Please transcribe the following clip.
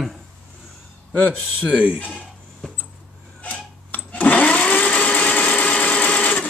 Let's see.